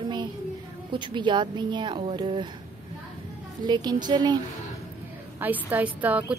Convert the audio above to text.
में कुछ भी याद नहीं है। और लेकिन चलें आहिस्ता आहिस्ता कुछ।